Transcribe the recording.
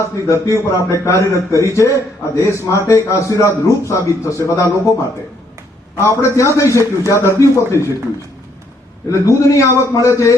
ધરતી ઉપર આપણે કાર્યરત કરી છે. આ દેશ માટે એક આશીર્વાદ રૂપ સાબિત થશે બધા લોકો માટે. આ આપણે ત્યાં થઈ શક્યું છે, આ ધરતી ઉપર થઈ શક્યું છે. એટલે દૂધની આવક મળે છે.